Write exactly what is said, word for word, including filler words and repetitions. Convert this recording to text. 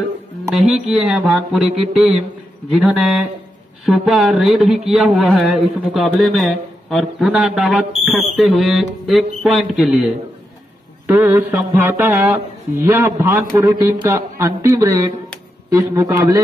नहीं किए हैं भानपुरी की टीम, जिन्होंने सुपर रेड भी किया हुआ है इस मुकाबले में और पुनः दावा ठोकते हुए एक पॉइंट के लिए। तो संभवतः यह भानपुरी टीम का अंतिम रेड इस मुकाबले।